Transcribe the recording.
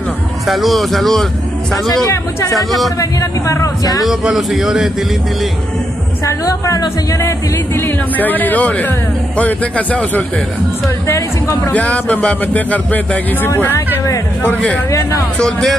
Saludos, saludos, saludos. Muchas gracias por venir a mi parroquia. Saludos para los seguidores de Tilín Tilín. Saludos para los señores de Tilín Tilín, los mejores seguidores. Oye, ¿usted es casado o soltera? Soltera y sin compromiso. Ya, pues va a meter carpeta aquí, sí pues. no, Nada que ver. No, ¿Por qué? Todavía no. Soltera.